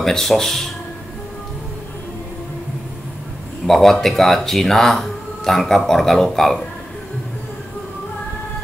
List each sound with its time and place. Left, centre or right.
0.0 s speech: centre
3.6 s speech: centre